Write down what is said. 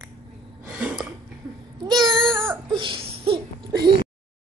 No.